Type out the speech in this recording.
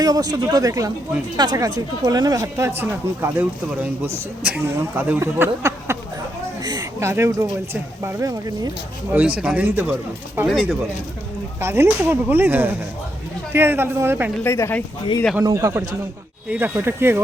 এই অবশ্য দুটো দেখলাম কাছাকাছি, একটু কোলে নেবে, হাঁটতে পারছি না। তুমি কাঁধে উঠতে পারো, আমি বসছি, তুমি এরকম কাঁধে উঠে পড়ো। কাঁধে উঠবো বলছে, পারবে আমাকে নিয়ে? ওই কাঁধে নিতে পারবো, কোলে নিতে পারবো। কাঁধে নিতে পারবে, কোলে নিতে পারবে। ঠিক আছে, তাহলে তোমাদের প্যান্ডেলটাই দেখাই। এই দেখো নৌকা করেছে, নৌকা। এই দেখো, এটা কে গো?